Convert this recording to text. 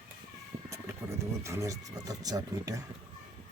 তারপরে দেবো ধনের পাতার চাটনিটা।